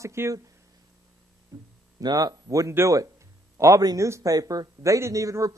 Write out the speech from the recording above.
Prosecute? No, wouldn't do it. Albany newspaper, they didn't even report.